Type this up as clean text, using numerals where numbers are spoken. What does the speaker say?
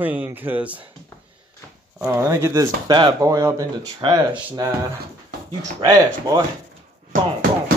Clean, cause oh, let me get this bad boy up into trash now. You trash, boy. Boom, boom.